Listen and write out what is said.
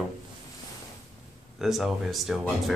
This elevator still runs very.